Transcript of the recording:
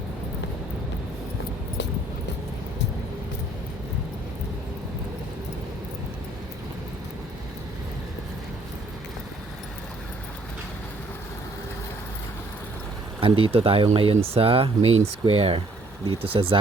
Andito tayo ngayon sa main square dito sa